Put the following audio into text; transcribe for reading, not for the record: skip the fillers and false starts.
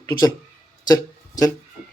तू चल चल चल.